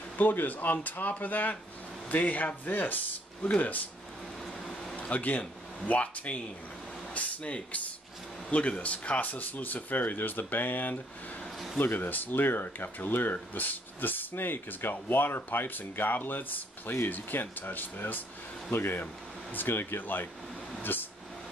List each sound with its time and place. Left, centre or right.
0.2 s speech: left
4.9 s speech: left
20.8 s a sound: left